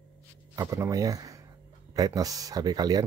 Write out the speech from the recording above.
apa namanya brightness HP kalian.